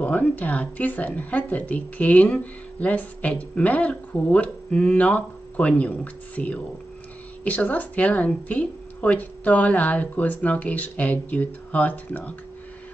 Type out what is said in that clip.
Tehát 17-én lesz egy Merkúr-nap konjunkció. És az azt jelenti, hogy találkoznak és együtt hatnak.